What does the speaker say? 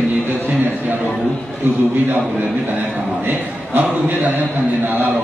ဒီသက်ချင်းနဲ့ဆရာတော်ကိုကြိုဆိုပေးကြဖို့လည်းမေတ္တာရပ်ခံပါတယ်။နောက်တစ်ခုမေတ္တာရပ်ခံနေတာကတော့။